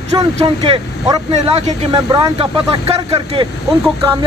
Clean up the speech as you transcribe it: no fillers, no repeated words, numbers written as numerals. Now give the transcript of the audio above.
चुन चुन के और अपने इलाके के मेंबरान का पता कर करके उनको कामयाब।